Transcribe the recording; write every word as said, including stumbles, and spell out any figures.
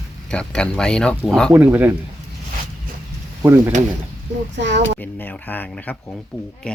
ครับกันไว้เนาะปู่เนาะ เอาคู่หนึ่งไปทางไหน คู่หนึ่งไปทางไหน ลูกสาว เป็นแนวทางนะครับของปู่แก